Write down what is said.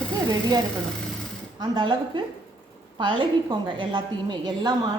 ரெடியாக இருக்கணும். அந்த அளவுக்கு பழகிக்கோங்க எல்லாத்தையுமே. எல்லா.